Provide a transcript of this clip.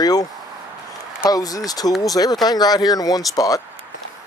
Hoses, tools, everything right here in one spot.